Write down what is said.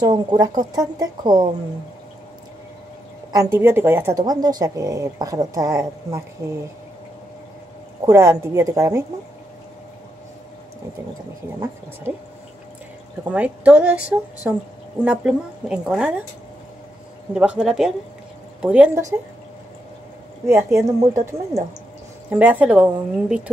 Son curas constantes con antibióticos, ya está tomando, o sea que el pájaro está más que curado de antibiótico ahora mismo. Ahí tengo otra mejilla más que va a salir. Pero como veis, todo eso son una pluma enconada debajo de la piel, pudriéndose y haciendo un bulto tremendo. En vez de hacerlo con un bisturí.